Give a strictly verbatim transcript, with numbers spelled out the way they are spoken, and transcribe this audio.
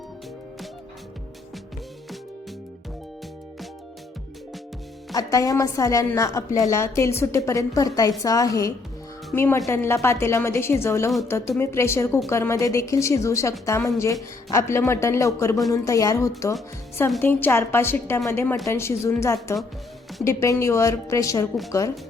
आता या मसाल्यांना आपल्याला तेल सुटेपर्यंत परतायचं आहे. मी मटनला पातेल्यामध्ये शिजवलं होतं, तुम्ही प्रेशर कुकरमध्ये देखील शिजवू शकता, म्हणजे आपलं मटण लवकर बनवून तयार होतं. समथिंग चार पाच शिट्ट्यामध्ये मटण शिजून जातं, depend your pressure cooker.